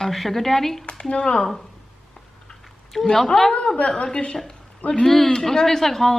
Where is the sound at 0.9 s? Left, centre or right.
Left.